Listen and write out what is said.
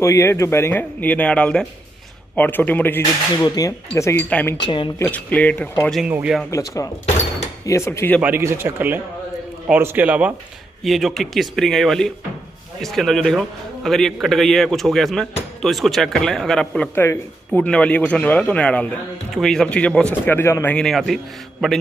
तो ये जो बैरिंग है ये नया डाल दें। और छोटी मोटी चीज़ें जितनी भी होती हैं जैसे कि timing chain, clutch plate, housing हो गया क्लच का, ये सब चीज़ें बारीकी से चेक कर लें। और उसके अलावा ये जो किक की स्प्रिंग है ये वाली, इसके अंदर जो देख रहा हूँ, अगर ये कट गई है, कुछ हो गया इसमें, तो इसको चेक कर लें। अगर आपको लगता है टूटने वाली है, कुछ होने वाला है, तो नया डाल दें, क्योंकि ये सब चीज़ें बहुत सस्ती आती है, ज़्यादा महंगी नहीं आती। बट।